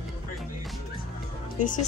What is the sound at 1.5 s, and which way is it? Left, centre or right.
Speech, left.